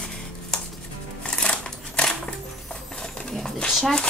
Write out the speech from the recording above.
We have the check.